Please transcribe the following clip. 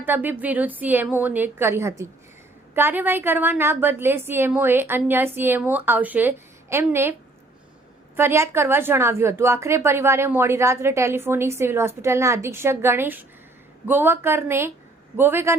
તબીબ વિરુદ્ધ સીએમઓને કરી હતી. કાર્યવાહી કરવાના બદલે સીએમઓએ અન્ય સીએમઓ આવશે એમને ફરિયાદ કરવા જણાવ્યું હતું. આખરે પરિવારે મોડી રાત્રે ટેલિફોનિક સિવિલ હોસ્પિટલના અધિક્ષક ગણેશ ગોવેકરને.